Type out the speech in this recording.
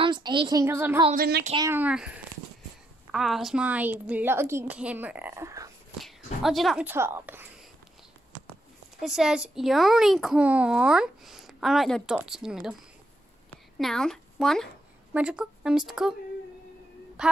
Arm's aching because I'm holding the camera. Ah, it's my vlogging camera. Oh, do you like the top? It says unicorn. I like the dots in the middle. Noun, one, magical and mystical.